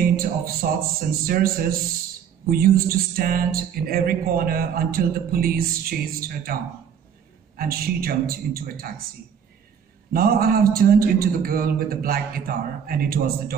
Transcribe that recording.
Of sorts and Cyrus, who used to stand in every corner until the police chased her down, and she jumped into a taxi. Now I have turned into the girl with the black guitar, and it was the